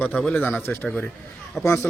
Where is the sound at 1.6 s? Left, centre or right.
Left.